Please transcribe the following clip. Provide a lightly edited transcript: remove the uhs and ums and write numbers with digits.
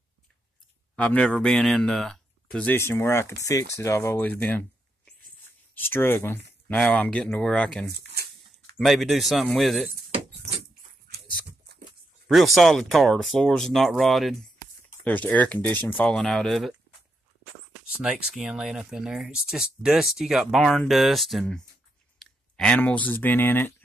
I've never been in the position where I could fix it. I've always been struggling. Now I'm getting to where I can maybe do something with it. It's real solid car. The floor's not rotted. There's the air conditioning falling out of it. Snake skin laying up in there. It's just dusty. Got barn dust and animals has been in it.